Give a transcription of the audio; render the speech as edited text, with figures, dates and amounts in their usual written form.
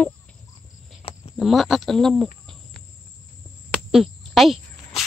Namaak ang lamok. Ay.